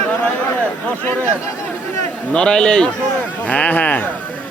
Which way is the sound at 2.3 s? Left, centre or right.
Centre.